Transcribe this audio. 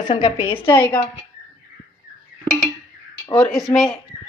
लहसुन का पेस्ट आएगा और इसमें।